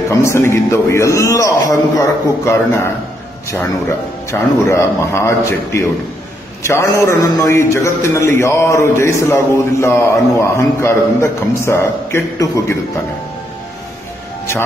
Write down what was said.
ಕಂಸನಿಗಿದ್ದ ಎಲ್ಲ ಅಹಂಕಾರಕ್ಕೂ ಕಾರಣ ಚಾಣೂರ. ಚಾಣೂರ ಮಹಾಜಟ್ಟಿಯವನು. ಚಾಣೂರನನ್ನು ಈ ಜಗತ್ತಿನಲ್ಲಿ ಯಾರು ಜಯಿಸಲಾಗುವುದಿಲ್ಲ ಅನ್ನುವ ಅಹಂಕಾರದಿಂದ ಕಂಸ ಕೆಟ್ಟು ಹೋಗಿರುತ್ತಾನೆ.